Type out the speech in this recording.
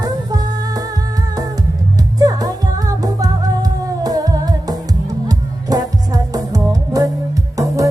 งฟ้า ฉายาผู้บ่าวเอิญ แคปชั่นของเพิ่นของเพิ่